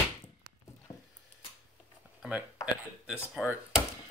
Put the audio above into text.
I might edit this part.